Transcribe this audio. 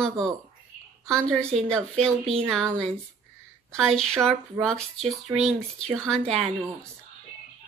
Ago, hunters in the Philippine Islands tied sharp rocks to strings to hunt animals.